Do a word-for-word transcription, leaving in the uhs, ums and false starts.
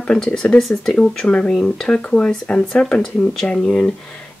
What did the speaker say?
So this is the ultramarine turquoise and serpentine genuine.